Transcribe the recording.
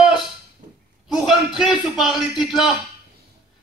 Pour rentrer, ce paralytique-là.